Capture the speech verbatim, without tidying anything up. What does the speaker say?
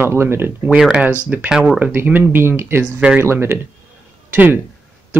Not limited, whereas the power of the human being is very limited. Two. The